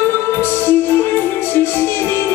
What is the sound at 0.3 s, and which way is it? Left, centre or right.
Music, left.